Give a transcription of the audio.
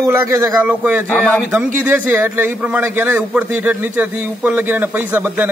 એવું લાગે છે કે આ લોકોએ જે આવી ધમકી દે છે એટલે એ પ્રમાણે કે એને ઉપરથી ઠેઠ નીચેથી ઉપર લગીને પૈસા બધાને.